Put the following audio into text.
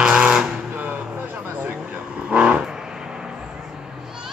De Benjamin Suc.